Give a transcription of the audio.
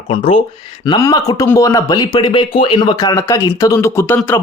ಮಾಡಿಕೊಂಡ್ರು. ನಮ್ಮ ಕುಟುಂಬವನ್ನ ಬಲಿ ಪಡಿಬೇಕು ಎನ್ನುವ ಕಾರಣಕ್ಕಾಗಿ ಇಂಥದೊಂದು ಕುತಂತ್ರ.